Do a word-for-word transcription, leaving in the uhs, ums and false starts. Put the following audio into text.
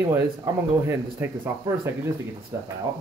Anyways, I'm gonna go ahead and just take this off for a second just to get the stuff out.